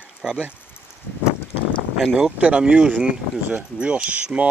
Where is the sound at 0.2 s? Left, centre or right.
Centre.